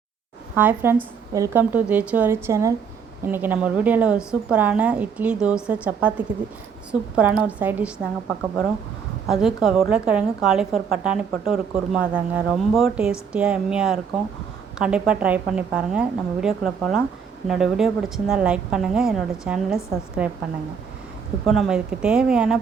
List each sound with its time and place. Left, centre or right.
0.5 s a woman's voice: centre
7.2 s a woman's voice: centre
9.2 s a woman's voice: centre
21.4 s a woman's voice: centre